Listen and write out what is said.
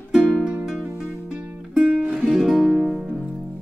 (no speech)